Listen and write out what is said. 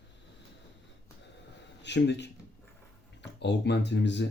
Şimdi Augmentin'imizi